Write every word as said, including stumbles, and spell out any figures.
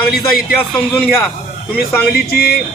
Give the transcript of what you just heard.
सांगलीचा इतिहास समजून घ्या. तुम्ही सांगलीची.